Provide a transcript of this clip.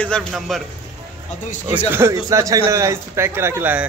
Reserve number. अब तो इसकी उसको इतना अच्छा नहीं लगा, इस पैक करा के लाए हैं।